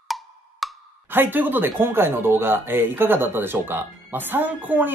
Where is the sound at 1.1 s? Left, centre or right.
Right.